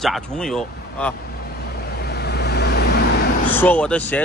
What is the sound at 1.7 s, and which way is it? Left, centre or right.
Vehicle, left.